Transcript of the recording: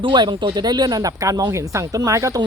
ด้วยบางตัวจะได้เลื่อนอันดับการมองเห็นสั่งต้นไม้ก็ตรง